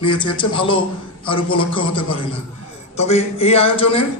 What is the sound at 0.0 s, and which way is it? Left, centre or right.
A man's voice, centre.